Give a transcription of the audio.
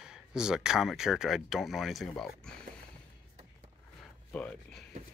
This is a comic character I don't know anything about. But.